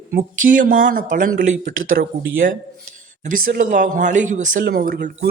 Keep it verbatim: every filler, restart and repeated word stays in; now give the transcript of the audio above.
முக்கியமான பலன்களை பெற்றுத்தரக்கூடிய நபி ஸல்லல்லாஹு அலைஹி வஸல்லம் அவர்கள்.